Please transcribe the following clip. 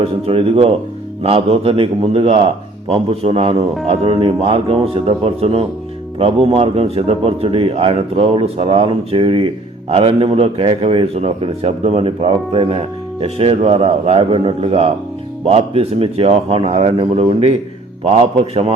చూడు, ఇదిగో నా దూత నీకు ముందుగా పంపుచున్నాను, అతడు నీ మార్గము సిద్ధపరచును. ప్రభు మార్గం సిద్ధపరచుడి, ఆయన త్రోవలు సరళం చేయుడి. అరణ్యములో కేక వేయుచున్న ఒకని శబ్దమని ప్రవక్త అయిన యెషయా ద్వారా రాయబడినట్లుగా బాప్తిసమిచ్చే యోహాను అరణ్యములో ఉండి పాప.